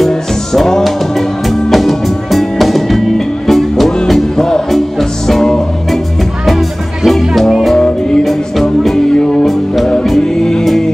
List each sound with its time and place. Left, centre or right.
0.5 s music: centre
0.8 s music: centre
7.1 s music: centre
7.7 s music: centre
8.2 s music: centre
8.9 s music: centre